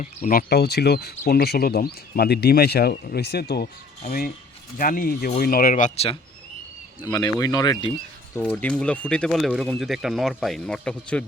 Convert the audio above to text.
নরটাও ছিল 15-16 দম, মাদি ডিম আইসা রয়েছে। তো আমি জানি যে ওই নরের বাচ্চা, মানে ওই নরের ডিম। তো ডিমগুলো ফুটাইতে পারলে ওইরকম যদি একটা নর পাই, নরটা হচ্ছে।